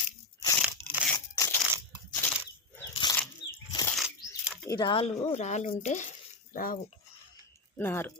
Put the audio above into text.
ఈ రాళ్ళు ఉంటే రావు నారు.